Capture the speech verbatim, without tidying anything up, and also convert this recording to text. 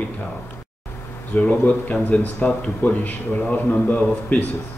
Card. The robot can then start to polish a large number of pieces.